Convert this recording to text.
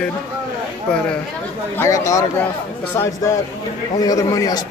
But I got the autograph. Besides that, only other money I spent.